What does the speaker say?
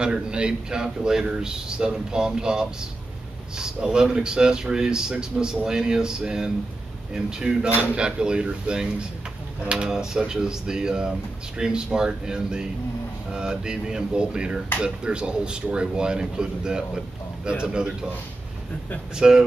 108 calculators, 7 palm tops, 11 accessories, 6 miscellaneous, and 2 non-calculator things, such as the StreamSmart and the DVM voltmeter. That there's a whole story why I included that, but that's another talk. So